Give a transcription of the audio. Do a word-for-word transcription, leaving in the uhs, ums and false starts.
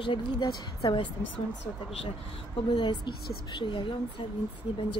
Jak widać, cała jestem w słońcu, także pogoda jest iście sprzyjająca, więc nie będzie.